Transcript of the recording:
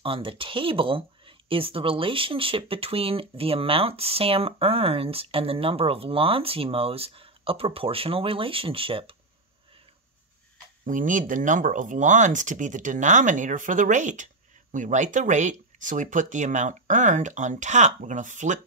On the table, is the relationship between the amount Sam earns and the number of lawns he mows a proportional relationship? We need the number of lawns to be the denominator for the rate. We write the rate, so we put the amount earned on top. We're going to flip